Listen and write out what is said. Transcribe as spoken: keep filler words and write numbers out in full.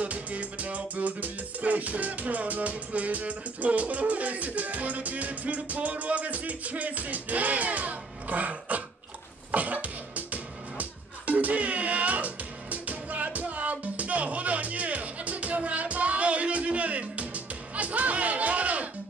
The game and now I'm building me a spaceship. Crown like a plane and I don't wanna waste it. When I get into the portal, I can see transit. Yeah. Yeah. Took the right bomb. No, hold on, yeah. I took the right bomb. No, you don't do nothing. I can't. Wait, hold up.